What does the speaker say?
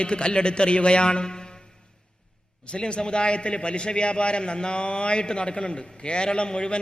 കല്ലെടുത്തെറിയുകയാണ്. മുസ്ലിം സമുദായത്തിൽ പലിശ വ്യാപാരം നന്നായിട്ട് നടക്കുന്നുണ്ട്. കേരളം മുഴുവൻ.